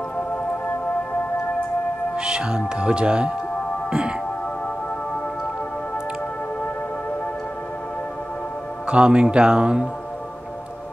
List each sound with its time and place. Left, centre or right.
2.1 s speech: centre
8.8 s speech: centre